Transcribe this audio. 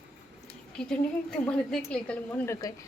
কি জানি তোমার দেখলে খালি মনটা কয়।